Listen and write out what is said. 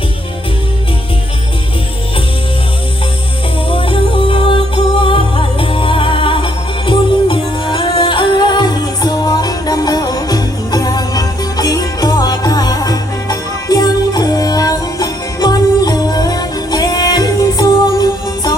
โอ้นอขอพลา บุญญา นิสงส์ดำรงยังจิตต่อทาง ยังเถิงบนเลืองเย็นสวง